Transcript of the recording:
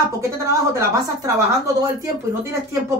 Porque este trabajo te la pasas trabajando todo el tiempo y no tienes tiempo.